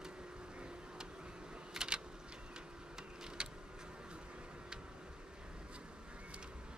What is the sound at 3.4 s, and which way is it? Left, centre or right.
Vehicle, right.